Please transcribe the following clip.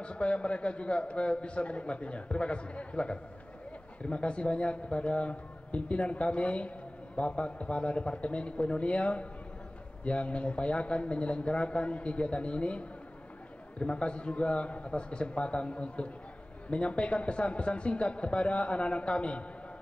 Supaya mereka juga bisa menikmatinya. Terima kasih. Silakan. Terima kasih banyak kepada pimpinan kami, Bapak Kepala Departemen Koinonia, yang mengupayakan menyelenggarakan kegiatan ini. Terima kasih juga atas kesempatan untuk menyampaikan pesan-pesan singkat kepada anak-anak kami.